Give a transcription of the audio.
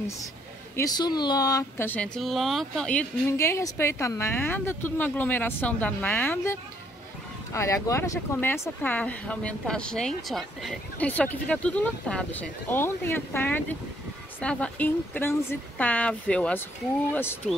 Isso lota, gente, lota. E ninguém respeita nada, tudo uma aglomeração danada. Olha, agora já começa a aumentar a gente, ó. Isso aqui fica tudo lotado, gente. Ontem à tarde estava intransitável as ruas, tudo.